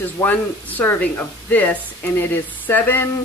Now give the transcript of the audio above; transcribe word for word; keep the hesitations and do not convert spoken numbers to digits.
Is one serving of this, and it is seven.